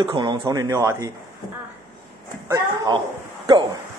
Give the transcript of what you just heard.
恐龙丛林溜滑梯。哎，好，Go。